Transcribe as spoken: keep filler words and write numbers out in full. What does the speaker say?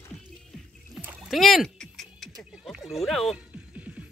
Tingin! Oh, puno na oh.